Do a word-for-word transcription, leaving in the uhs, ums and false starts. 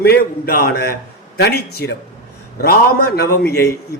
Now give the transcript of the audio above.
உண்டான தனிச்சிறப்பு. ராம நவமியை.